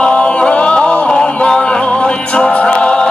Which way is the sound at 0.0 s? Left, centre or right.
Left.